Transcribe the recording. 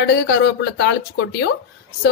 கடுகு கருவேப்பிலை தாளிச்சு கொட்டியும்.